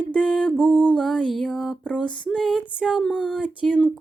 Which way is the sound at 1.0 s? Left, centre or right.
Left.